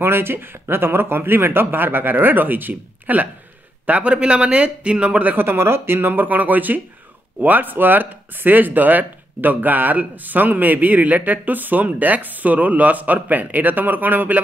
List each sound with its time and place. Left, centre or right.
0.0 s a man's voice: right
5.3 s speech: right